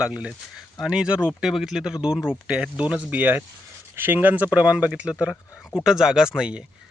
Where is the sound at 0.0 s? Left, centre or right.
Centre.